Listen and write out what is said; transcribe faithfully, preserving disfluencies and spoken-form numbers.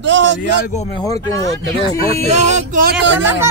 Sería algo mejor que, un, que dos jocotes. Sí. Eso es más.